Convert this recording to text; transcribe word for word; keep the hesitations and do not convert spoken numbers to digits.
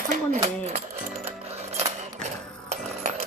한 건데.